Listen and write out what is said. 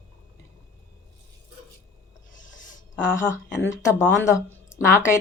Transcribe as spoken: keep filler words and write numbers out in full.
ఆహా, ఎంత బాగుందో. నాకైతే.